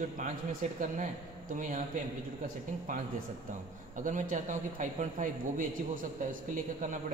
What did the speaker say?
5 में सेट करना है तो मैं यहाँ पे एम्पलीट्यूड का सेटिंग 5 दे सकता हूँ। अगर मैं चाहता हूँ कि 5.5 वो भी अचीव हो सकता है, उसके लिए क्या करना पड़ेगा?